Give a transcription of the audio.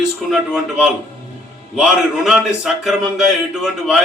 తీసుకున్నటువంటి వాళ్ళు వారి రుణాన్ని సక్రమంగా ఎటువంటి